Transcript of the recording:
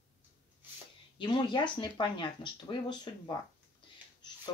Ему ясно и понятно, что вы его судьба, что